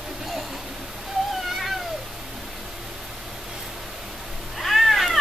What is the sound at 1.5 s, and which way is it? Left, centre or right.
Cat, centre.